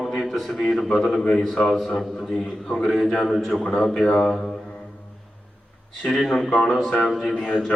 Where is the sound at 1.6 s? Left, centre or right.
Centre.